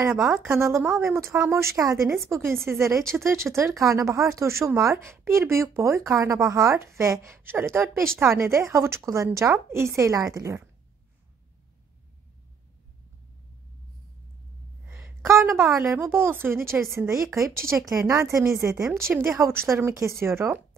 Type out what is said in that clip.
Merhaba, kanalıma ve mutfağıma hoş geldiniz. Bugün sizlere çıtır çıtır karnabahar turşum var. Bir büyük boy karnabahar ve şöyle 4-5 tane de havuç kullanacağım. İyi seyirler diliyorum. Karnabaharlarımı bol suyun içerisinde yıkayıp çiçeklerinden temizledim. Şimdi havuçlarımı kesiyorum.